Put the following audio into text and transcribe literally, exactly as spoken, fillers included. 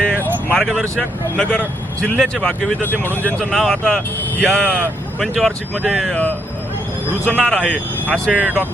मार्गदर्शक, नगर जिल्ह्याचे भाग्यविधाते म्हणून ज्यांचं नाव आता या पंचवार्षिकमध्ये अ, रुजणार आहे, असे डॉक्टर.